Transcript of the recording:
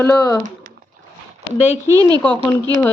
হলো দেখিনি কখন কি হয়ে।